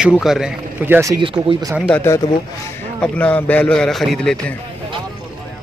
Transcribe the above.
शुरू कर रहे हैं। तो जैसे जिसको कोई पसंद आता है तो वो अपना बैल वगैरह ख़रीद लेते हैं।